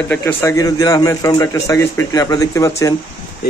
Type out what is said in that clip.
Doctor Sagir Uddin Ahmed from doctor Sagir pet clinic. আপনারা দেখতে পাচ্ছেন।